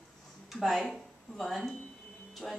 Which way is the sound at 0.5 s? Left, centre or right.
Centre.